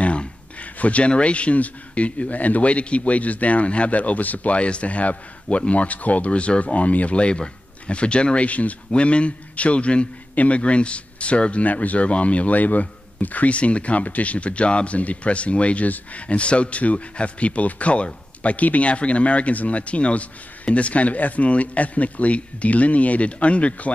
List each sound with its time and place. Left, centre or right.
0.0 s a man's voice: left